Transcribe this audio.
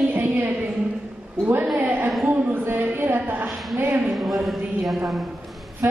أياد ولا أكون زائرة أحلام وردية.